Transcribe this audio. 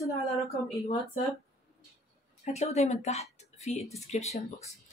على رقم الواتساب، هتلاقوه دايما تحت في ال description box.